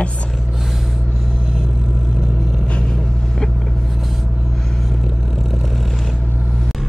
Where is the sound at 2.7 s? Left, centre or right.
Left.